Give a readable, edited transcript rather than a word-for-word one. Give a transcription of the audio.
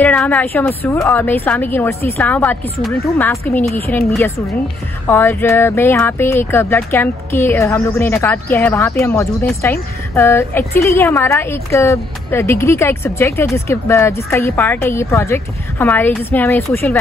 मेरा नाम है आयशा मसरूर और मैं इस्लामिक यूनिवर्सिटी इस्लामाबाद की स्टूडेंट हूँ, mass communication and media student। और मैं यहाँ पे एक ब्लड कैंप के हम लोगों ने इनेकाद किया है, वहाँ पे हम मौजूद हैं इस टाइम। एक्चुअली ये हमारा एक डिग्री का एक सब्जेक्ट है जिसका ये पार्ट है, ये प्रोजेक्ट हमारे, जिसमें हमें सोशल।